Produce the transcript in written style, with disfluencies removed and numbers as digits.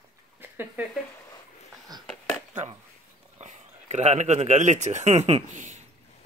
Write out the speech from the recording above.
విగ్రహాన్ని కొంచెం కదిలిచ్చు.